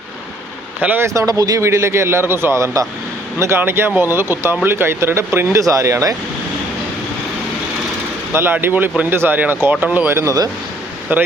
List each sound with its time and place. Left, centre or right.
0.8 s speech: right
1.0 s speech: right
1.3 s speech: right
1.6 s speech: right
8.3 s speech: right